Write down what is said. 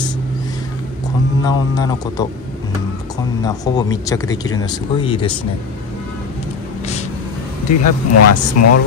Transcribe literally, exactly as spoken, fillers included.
こんな女の子と、うん、こんなほぼ密着できるのすごいいいですね。Do you have more small?